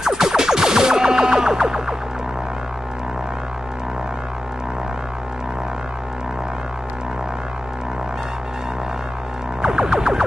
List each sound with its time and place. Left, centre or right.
0.0 s music: centre
9.6 s music: centre